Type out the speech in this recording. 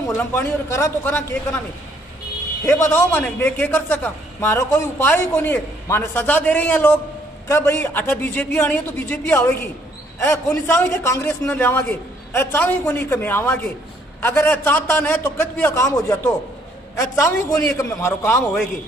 मोहल्ला में पानी और करा तो करा के करा मैं? हे बताओ माने मैं के कर सका, मारो कोई उपाय ही कोनी है। माने सजा दे रही है लोग कि भाई अठे बीजेपी आनी है तो बीजेपी आवेगी। ए कोनी चाहे कि कांग्रेस न लावांगे, ए चाहे कोनी कि मैं आवांगे। अगर ए चाहता नहीं तो कद भी काम हो जातो। ए चाहे कोनी कि मारो काम होवेगी।